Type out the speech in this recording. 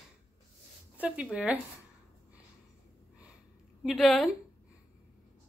Teddy bear. You done?